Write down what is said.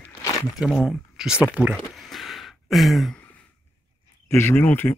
Mettiamo, ci sta pure. E 10 minuti.